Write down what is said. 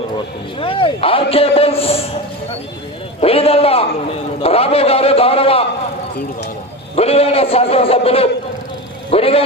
RK bulls వీదల్ల రాము గారు, గౌరవ గుడివాడ శాసనసభ్యులు గుడివాడ.